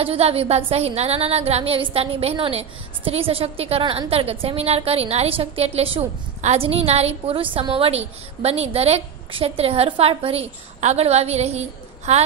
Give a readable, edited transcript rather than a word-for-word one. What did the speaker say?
જુદા વિભાગ સહિત નાના નાના ગ્રામ્ય વિસ્તારની બહેનોને સ્ત્રી સશક્તિકરણ અંતર્ગત સેમિનાર કરી નારી શક્તિ એટલે શું, આજની નારી પુરુષ સમોવડી બની દરેક ક્ષેત્રે હરફાળ ભરી આગળ આવી રહી.